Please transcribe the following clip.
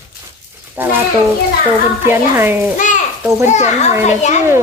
แต่ว่าโตเพิ่นเขียนให้ โตเพิ่นเขียนให้นะคือ